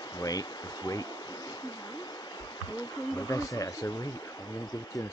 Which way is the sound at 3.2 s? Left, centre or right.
Left.